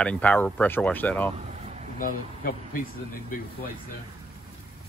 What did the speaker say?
I didn't power pressure wash that off. Another couple pieces that need to be replaced there.